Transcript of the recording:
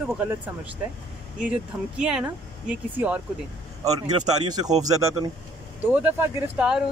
तो वो गलत समझता है। ये जो धमकियाँ हैं ना, ये किसी और को दें। और गिरफ्तारियों से खौफजदा तो नहीं? दो दफ़ा गिरफ्तार।